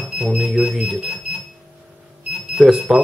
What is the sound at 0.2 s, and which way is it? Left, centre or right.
Speech, centre.